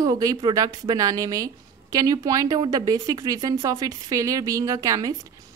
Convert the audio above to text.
हो गई प्रोडक्ट्स बनाने में। Can you point out the basic reasons of its failure being a chemist?